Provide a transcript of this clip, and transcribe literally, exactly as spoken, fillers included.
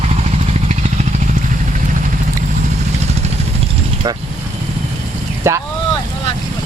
จะ